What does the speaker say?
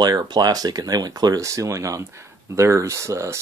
Layer of plastic, and they went clear to the ceiling on theirs.